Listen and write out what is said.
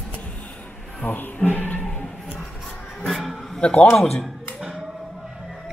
ହଁ, କ'ଣ ହେଉଛି?